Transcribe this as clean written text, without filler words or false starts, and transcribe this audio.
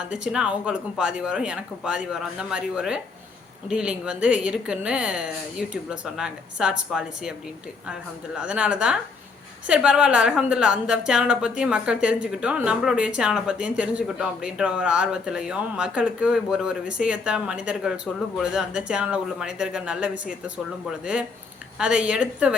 வந்துச்சுன்னா அவங்களுக்கும் பாதி வரும், எனக்கும் பாதி வரும். அந்த மாதிரி ஒரு டீலிங் வந்து இருக்குன்னு யூடியூப்பில் சொன்னாங்க, ஷார்ட்ஸ் பாலிசி அப்படின்ட்டு. அல்ஹம்துலில்லாஹ். அதனால தான் சரி பரவாயில்ல அல்ஹம்துலில்லாஹ், அந்த சேனலை பற்றியும் மக்கள் தெரிஞ்சுக்கிட்டோம், நம்மளுடைய சேனலை பற்றியும் தெரிஞ்சுக்கிட்டோம் அப்படின்ற ஒரு ஆர்வத்திலையும், மக்களுக்கு ஒரு ஒரு விஷயத்தை மனிதர்கள் சொல்லும் பொழுது, அந்த சேனலில் உள்ள மனிதர்கள் நல்ல விஷயத்தை சொல்லும் பொழுது அதை எடுத்து.